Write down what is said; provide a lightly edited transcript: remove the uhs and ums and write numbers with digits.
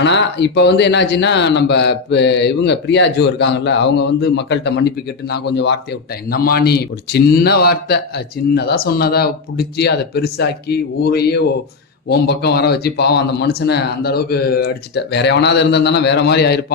ஆனா இப்ப வந்து என்னாச்சுன்னா, நம்ம இவங்க பிரியா ஜோ இருக்காங்கல்ல, அவங்க வந்து மக்கள்கிட்ட மன்னிப்பு கேட்டு நான் கொஞ்சம் வார்த்தையை விட்டேன். என்னம்மா நீ ஒரு சின்ன வார்த்தை சின்னதா சொன்னதா பிடிச்சி அதை பெருசாக்கி ஊரையே உன் பக்கம் வர வச்சு பாவம் அந்த மனுஷனை அந்த அளவுக்கு அடிச்சுட்ட. வேற எவனாவது இருந்திருந்தானா வேற மாதிரி ஆயிருப்பான்.